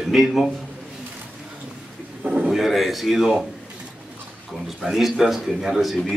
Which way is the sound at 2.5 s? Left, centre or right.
Centre.